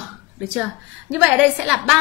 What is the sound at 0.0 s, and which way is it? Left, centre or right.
A woman's voice, centre.